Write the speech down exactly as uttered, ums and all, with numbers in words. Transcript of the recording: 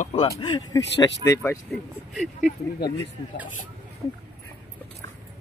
শেষ নেই পাশ নেই।